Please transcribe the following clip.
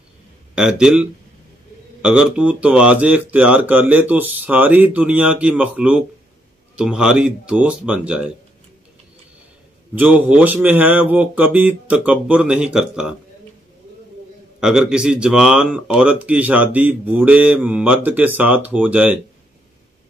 ऐ दिल, अगर तू तवाज़े इख्तियार कर ले तो सारी दुनिया की मखलूक तुम्हारी दोस्त बन जाए। जो होश में है वो कभी तकब्बुर नहीं करता। अगर किसी जवान औरत की शादी बूढ़े मर्द के साथ हो जाए।